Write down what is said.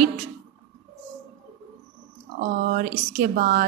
और इसके बाद।